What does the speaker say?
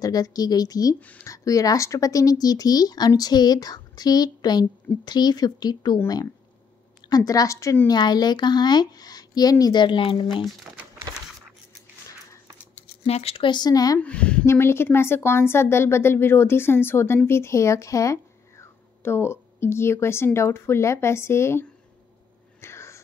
अंतर्गत की गई थी? तो ये राष्ट्रपति ने की थी अनुच्छेद 352 में। अंतर्राष्ट्रीय न्यायालय कहाँ है? यह नीदरलैंड में। नेक्स्ट क्वेश्चन है, निम्नलिखित में से कौन सा दल बदल विरोधी संशोधन विधेयक है? तो ये क्वेश्चन डाउटफुल है वैसे।